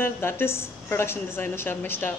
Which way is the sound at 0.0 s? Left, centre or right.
Left.